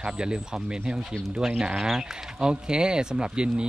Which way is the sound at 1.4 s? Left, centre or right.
Centre.